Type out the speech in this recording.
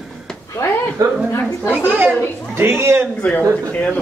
Go ahead. Dig in. Dig in. He's like, I want the candle.